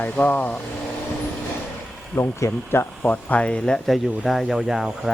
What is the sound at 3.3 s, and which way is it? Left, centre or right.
Speech, centre.